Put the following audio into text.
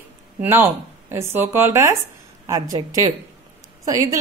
noun is so called as adjective. So இதில்.